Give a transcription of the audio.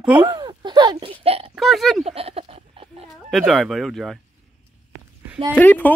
Poop? Carson! No. It's all right, buddy. It'll dry. No, Did he poop?